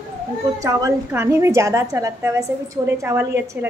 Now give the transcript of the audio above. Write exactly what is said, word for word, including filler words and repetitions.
उनको चावल खाने में ज़्यादा अच्छा लगता है, वैसे भी छोले चावल ही अच्छे लगते।